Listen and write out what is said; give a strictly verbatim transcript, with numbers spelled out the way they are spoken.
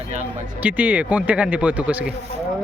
किती, कोणत्या खांदी पळतो, कसं काय?